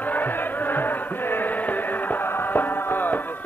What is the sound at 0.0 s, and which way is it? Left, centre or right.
Chant, left.